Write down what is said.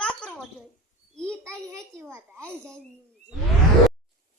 વાપરવો જોઈએ. ઈ તારી સાચી વાત. હાલ જાય.